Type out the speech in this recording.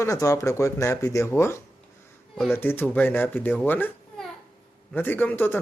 ને તો આપણે કોઈકને આપી દેવું હો. ઓલા તીથુભાઈને આપી દેવું હો ને. નથી ગમતો તને?